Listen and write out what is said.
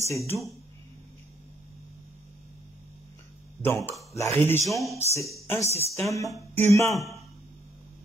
C'est d'où? Donc, la religion, c'est un système humain.